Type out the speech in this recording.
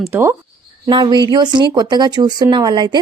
తో నా వీడియోస్ని కొత్తగా చూస్తున్న వాళ్ళైతే.